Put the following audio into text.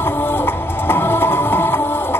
(no speech)